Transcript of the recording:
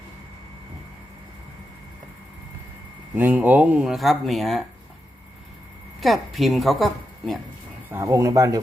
หนึ่งองค์นะครับเนี่ยฮะ ก็พิมพ์เขาก็เนี่ยสามองค์ในบ้านเดียว